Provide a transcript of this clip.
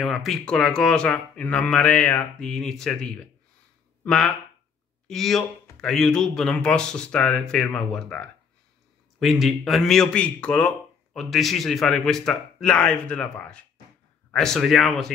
È una piccola cosa in una marea di iniziative, ma io da YouTube non posso stare fermo a guardare. Quindi nel mio piccolo ho deciso di fare questa live della pace. Adesso vediamo se